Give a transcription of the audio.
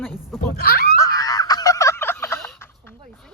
있어.